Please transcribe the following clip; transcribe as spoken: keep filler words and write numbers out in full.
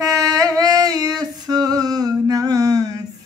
ये सोना।